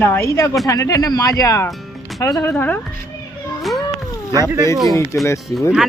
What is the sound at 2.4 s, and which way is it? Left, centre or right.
Speech, left.